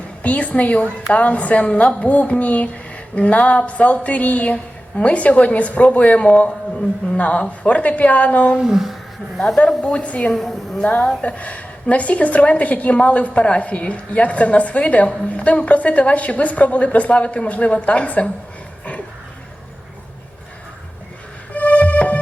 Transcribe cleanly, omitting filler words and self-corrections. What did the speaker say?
Піснею, танцем, на бубні, на псалтирі. Ми сьогодні спробуємо на фортепіано, на дарбуці, на всіх інструментах, які мали в парафії. Як це в нас вийде? Будемо просити вас, щоб ви спробували прославити, можливо, танцем.